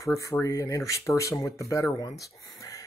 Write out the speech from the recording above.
periphery and intersperse them with the better ones.